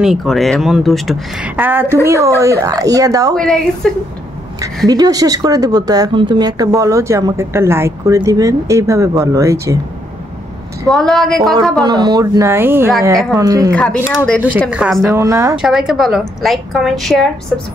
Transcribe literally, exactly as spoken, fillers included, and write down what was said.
করে, এমন দুষ্ট। তুমি ওই ইয়া দাও, ভিডিও শেষ করে দেবো তো এখন। তুমি একটা বলো যে আমাকে একটা লাইক করে দিবেন, এইভাবে বলো। এই যে বলো আগে কথা বলো, কোনো মুড নাই এখন, তুই খাবি না, ওদের দুষ্টামি খাবেও না। সবাইকে বলো like, comment, share, subscribe.